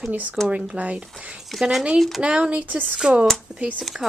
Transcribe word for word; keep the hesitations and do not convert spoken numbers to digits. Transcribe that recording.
Your scoring blade. You're going to need now need to score the piece of card.